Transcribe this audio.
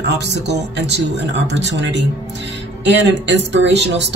Obstacle into an opportunity. And an inspirational story.